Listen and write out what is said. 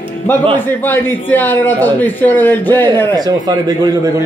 Ma come si fa a iniziare una trasmissione del genere? Possiamo fare Begolino Begolino.